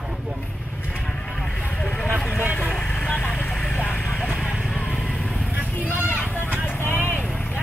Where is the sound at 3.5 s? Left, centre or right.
Centre.